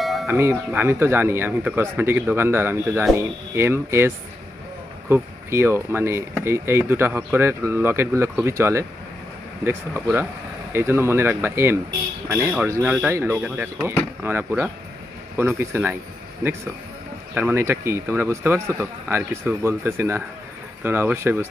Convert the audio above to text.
আমি তো জানি, আমি তো কসমেটিকের দোকানদার, আমি তো জানি MS খুব প্রিয়, মানে এই দুটা অক্ষরের লকেটগুলো খুবই চলে, দেখছো আপুরা? এই জন্য মনে রাখবা এম মানে অরিজিনালটাই লোগো। দেখো আমার আপুরা কোনো কিছু নাই, দেখছো? তার মানে এটা কি তোমরা বুঝতে পারছো তো? আর কিছু বলতেছি না, তোমরা অবশ্যই বুঝতে।